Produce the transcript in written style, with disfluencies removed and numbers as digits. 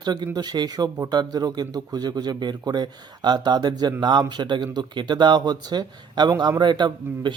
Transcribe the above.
কিন্তু সেই সব ভোটারদেরও কিন্তু খুঁজে খুঁজে বের করে তাদের যে নাম সেটা কিন্তু কেটে দেওয়া হচ্ছে। এবং আমরা এটা বেশি।